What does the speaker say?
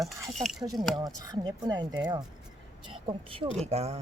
활짝 펴주면 참 예쁜 아이인데요. 조금 키우기가.